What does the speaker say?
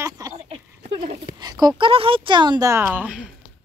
こっから入っちゃうんだ。